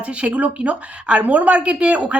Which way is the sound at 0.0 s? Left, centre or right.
Right.